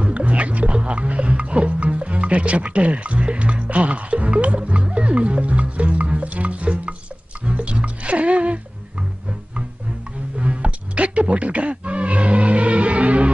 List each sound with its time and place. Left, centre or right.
0.0 s music: right
10.4 s music: right